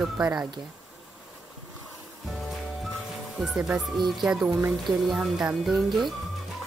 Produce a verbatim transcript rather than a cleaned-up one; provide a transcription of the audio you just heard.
ऊपर आ गया। इसे बस एक या दो मिनट के लिए हम दम देंगे।